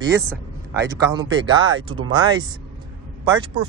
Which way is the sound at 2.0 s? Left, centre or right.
Right.